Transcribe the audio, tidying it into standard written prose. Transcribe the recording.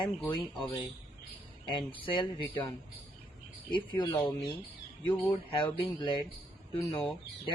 Am going away and shall return. If you love me, you would have been glad to know.